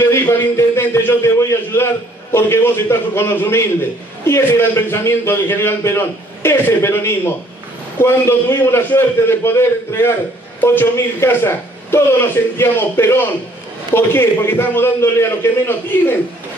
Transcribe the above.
Le dijo al intendente: yo te voy a ayudar porque vos estás con los humildes. Y ese era el pensamiento del general Perón, ese peronismo. Cuando tuvimos la suerte de poder entregar 8.000 casas, todos nos sentíamos Perón. ¿Por qué? Porque estábamos dándole a los que menos tienen.